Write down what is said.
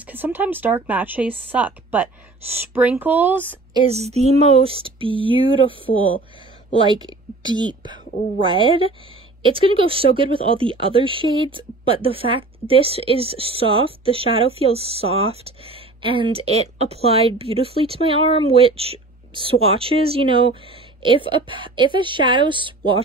Because sometimes dark matte shades suck, but Sprinkles is the most beautiful, like, deep red. It's going to go so good with all the other shades, but the fact this is soft, the shadow feels soft, and it applied beautifully to my arm, which swatches, you know, if a shadow swatch.